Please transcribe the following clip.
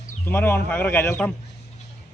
তোমার অন ফাগরে গাইলাম।